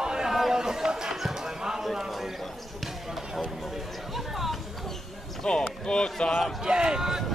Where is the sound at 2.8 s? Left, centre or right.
Centre.